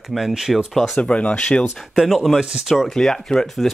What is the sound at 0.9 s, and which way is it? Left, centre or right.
Speech, left.